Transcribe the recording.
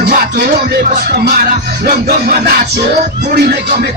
વાતો રે બસ તમારા રંગમાં નાચો, થોડી ને ગમે.